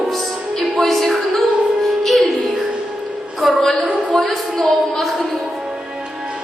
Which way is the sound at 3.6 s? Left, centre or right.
Centre.